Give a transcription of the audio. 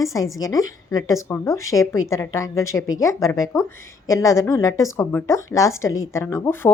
ಸೈಜ್ಗೆ ಲಟ್ಟಿಸ್ಕೊಂಡು shape ಈ ಥರ triangle ಶೇಪಿಗೆ ಬರಬೇಕು. ಎಲ್ಲದನ್ನು ಲಟ್ಟಿಸ್ಕೊಂಡ್ಬಿಟ್ಟು ಲಾಸ್ಟಲ್ಲಿ ಈ ಥರ ನಾವು.